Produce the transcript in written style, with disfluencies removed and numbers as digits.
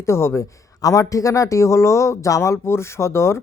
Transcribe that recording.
হবে। আমার ঠিকানাটি হলো জামালপুর সদর।